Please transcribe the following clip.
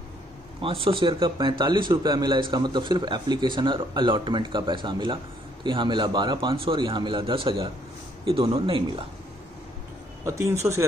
500 share का 45 रुपया मिला, इसका मतलब सिर्फ एप्लीकेशन और अलॉटमेंट का पैसा मिला। तो यहाँ मिला 12,500 और यहाँ मिला 10,000, ये दोनों नहीं मिला। और 300 शेयर।